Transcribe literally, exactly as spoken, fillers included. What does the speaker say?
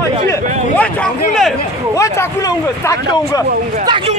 Wacha kule. Wacha kule unga. Sitaki unga. Sitaki.